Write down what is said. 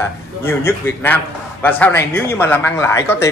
Nhiều nhất Việt Nam. Và sau này nếu như mà làm ăn lại có tiền.